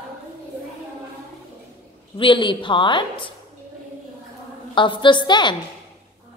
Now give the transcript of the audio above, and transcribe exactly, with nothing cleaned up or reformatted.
Really part of the stem.